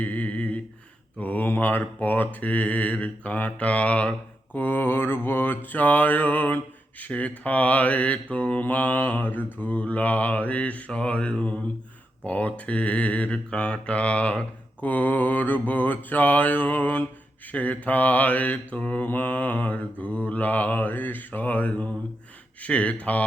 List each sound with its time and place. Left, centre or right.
0.0 s humming: left
1.2 s speech: left
4.5 s speech: left